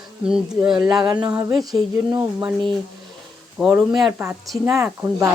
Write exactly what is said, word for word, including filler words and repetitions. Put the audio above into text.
লাগানো হবে, সেই জন্য মানে গরমে আর পাচ্ছি না এখন।